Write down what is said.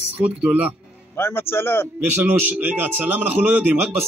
זכות גדולה. מה עם הצלם? ויש לנו, רגע, הצלם אנחנו לא יודעים, רק.